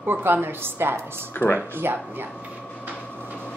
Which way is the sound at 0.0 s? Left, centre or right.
Right.